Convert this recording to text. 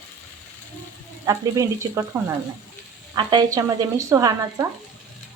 आपली भेंडी चिकट होणार नाही. आता याच्यामध्ये मी सुहानाचा.